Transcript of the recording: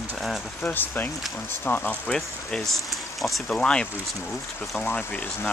The first thing we'll start off with is, obviously the library's moved, because the library is now